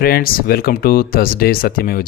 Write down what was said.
Friends, welcome to Thursday Satyameva.